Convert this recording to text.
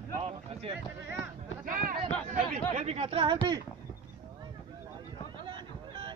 Elvin, Elvin, atrás, Elvin.